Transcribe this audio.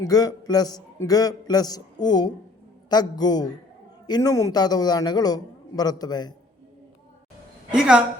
ಗ ಪ್ಲಸ್ ಗ ಪ್ಲಸ್ ಉ ತಗ್ಗು. ಇನ್ನೂ ಮುಂತಾದ ಉದಾಹರಣೆಗಳು ಬರುತ್ತವೆ. ಈಗ.